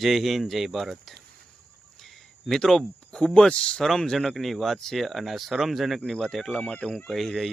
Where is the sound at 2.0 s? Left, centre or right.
Centre.